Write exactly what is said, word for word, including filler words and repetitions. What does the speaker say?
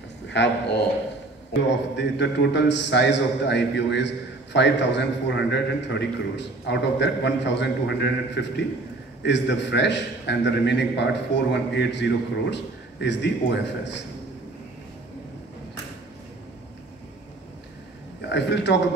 Have all. Of the, the total size of the I P O is five thousand four hundred thirty crores. Out of that, one thousand two hundred fifty is the fresh and the remaining part, four one eight zero crores, is the O F S. I will talk about